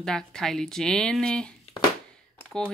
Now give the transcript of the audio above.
Da Kylie Jenner.